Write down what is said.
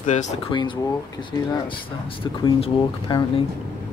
There's the Queen's Walk, you see that? That's the Queen's Walk apparently.